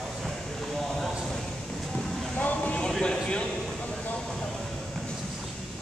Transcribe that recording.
Really well on that swing. You want to play the field?